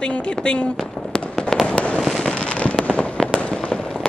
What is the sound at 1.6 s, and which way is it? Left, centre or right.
Fireworks, left.